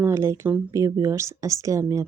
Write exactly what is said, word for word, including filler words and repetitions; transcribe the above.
আলাইকুম প্রিয় ভিউয়ার্স, আজকে আমি।